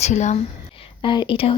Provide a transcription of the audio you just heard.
ছিলাম। আর এটা।